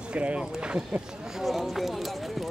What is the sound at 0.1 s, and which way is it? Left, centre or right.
Speech, centre.